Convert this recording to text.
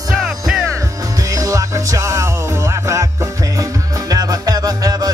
Disappear. Think like a child, laugh at cocaine. Never, ever, ever.